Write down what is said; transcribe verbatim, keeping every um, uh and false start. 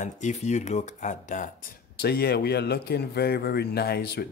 And if you look at that. So yeah, we are looking very, very nice with